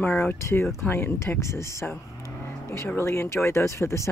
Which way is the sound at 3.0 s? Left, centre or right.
Left.